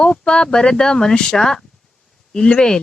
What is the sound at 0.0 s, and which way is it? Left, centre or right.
Speech, centre.